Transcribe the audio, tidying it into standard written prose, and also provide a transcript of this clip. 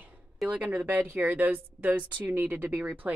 If you look under the bed here, those two needed to be replaced.